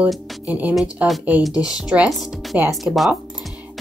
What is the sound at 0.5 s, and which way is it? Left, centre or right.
Speech, centre.